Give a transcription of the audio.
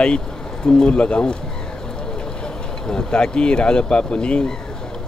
टुङ्गो लगाउँ ताकि राजपा पनि।